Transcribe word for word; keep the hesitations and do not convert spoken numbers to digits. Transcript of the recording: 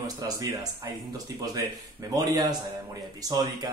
Nuestras vidas. Hay distintos tipos de memorias, hay la memoria episódica,